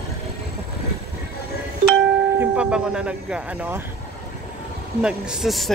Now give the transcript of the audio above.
Yung pabango na nag.